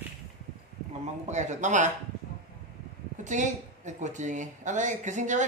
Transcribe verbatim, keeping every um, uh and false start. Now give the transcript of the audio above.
Mamaku pakai headset mama. Kucingnya, eh kucingnya. Anaknya gesing cewek.